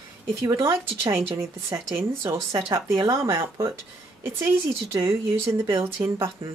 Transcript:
If you would like to change any of the settings or set up the alarm output, it's easy to do using the built-in buttons.